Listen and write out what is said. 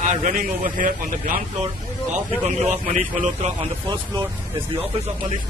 Are running over here on the ground floor of the bungalow of Manish Malhotra. On the first floor is the office of Manish.